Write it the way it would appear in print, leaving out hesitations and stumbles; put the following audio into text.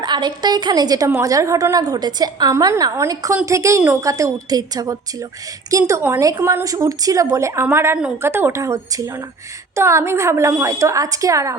আরেকটা এখানে যেটা মজার ঘটনা ঘটেছে, আমার না অনেকক্ষণ থেকেই নৌকাতে উঠতে ইচ্ছা করছিল, কিন্তু অনেক মানুষ উঠছিল বলে আমার আর নৌকাতে ওঠা হচ্ছিল না। তো আমি ভাবলাম হয়তো আজকে আর।